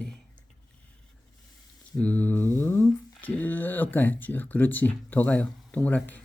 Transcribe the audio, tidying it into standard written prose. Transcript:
쭉, 쭉 가요. 쭉. 그렇지. 더 가요. 동그랗게.